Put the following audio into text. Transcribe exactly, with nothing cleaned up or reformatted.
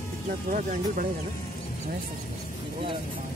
इतना थोड़ा सा एंगल बढ़ेगा ना।